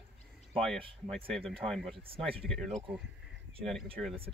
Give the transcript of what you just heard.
Buy it, it might save them time, but it's nicer to get your local genetic material that's